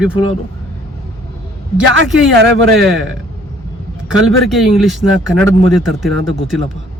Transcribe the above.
Beautiful ಅದು. ಯಾಕೆ ಯಾರೇ ಬರೇ ಕಲಬೆರಕೆ ಇಂಗ್ಲೀಷ್ನ ಕನ್ನಡದ ಮಧ್ಯೆ ತರ್ತೀರಾ ಅಂತ ಗೊತ್ತಿಲ್ಲಪ್ಪ.